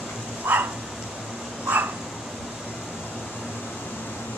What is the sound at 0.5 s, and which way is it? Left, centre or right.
Dog, right.